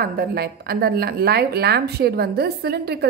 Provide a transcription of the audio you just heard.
அந்த lamp shade வந்து cylindrical.